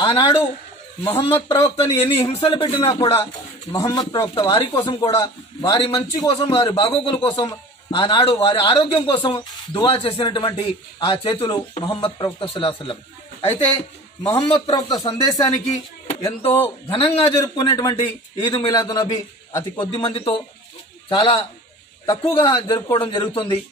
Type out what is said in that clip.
ఆనాడు మహమ్మద్ ప్రవక్తని ఎన్ని హింసలు పెట్టినా కూడా మహమ్మద్ ప్రవక్త వారి కోసం కూడా, వారి మంచి కోసం, వారి బాగోగుల కోసం, ఆనాడు వారి ఆరోగ్యం కోసం దువా చేసినటువంటి ఆ చేతులు మహమ్మద్ ప్రవక్త సల్లల్లాహు అలైహి వసల్లం. అయితే మహమ్మద్ ప్రవక్త సందేశానికి ఎంతో ఘనంగా జరుపుకునేటువంటి ఈద్ మిలాదు నబీ అతి కొద్ది మందితో చాలా తక్కువగా జరుపుకోవడం జరుగుతుంది.